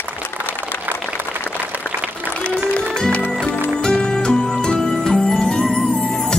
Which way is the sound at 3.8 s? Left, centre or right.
Left.